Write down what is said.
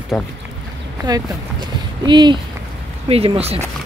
To. To je to. I vidimo se.